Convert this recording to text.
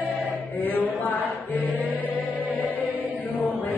Eu larguei o